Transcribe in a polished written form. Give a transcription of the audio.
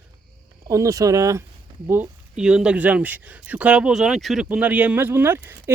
Ondan sonra bu yığın da güzelmiş. Şu karaboz olan çürük. Bunlar yenmez bunlar.